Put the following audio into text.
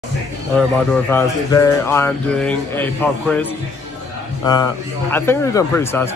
Hello, my Dora fans. Today I am doing a pub quiz. I think we've done pretty.